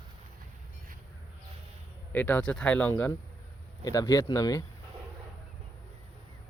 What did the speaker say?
এটা হচ্ছে থাই লঙ্গান, এটা ভিয়েতনামি।